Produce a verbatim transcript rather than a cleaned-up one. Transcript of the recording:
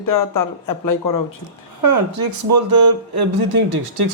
তার অ্যাপ্লাই করা উচিত? হ্যাঁ, ট্রিক্স বলতে everything tricks tricks.